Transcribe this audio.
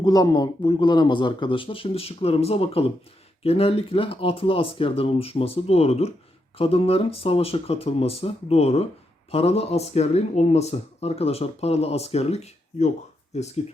Uygulanamaz arkadaşlar. Şimdi şıklarımıza bakalım. Genellikle atlı askerden oluşması doğrudur. Kadınların savaşa katılması doğru. Paralı askerliğin olması. Arkadaşlar, paralı askerlik yok eski.